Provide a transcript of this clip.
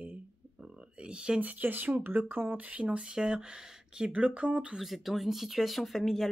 Il y a une situation bloquante, financière, qui est bloquante, où vous êtes dans une situation familiale.